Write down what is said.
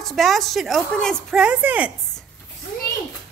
Sebastian open his presents.